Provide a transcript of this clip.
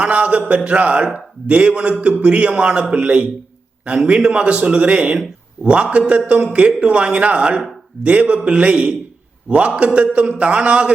தானாக பெற்றால் தேவனுக்கு பிரியமான பிள்ளை. நான் மீண்டுமாக சொல்லுகிறேன், வாக்குத்தத்தம் கேட்டு வாங்கினால் தேவ பிள்ளை, வாக்குத்தத்தம் தானாக.